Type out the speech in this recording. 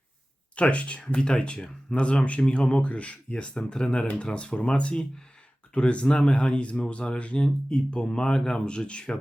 Cześć, witajcie. Nazywam się Michał Mokrysz, jestem trenerem transformacji, który zna mechanizmy uzależnień i pomagam żyć świadomie.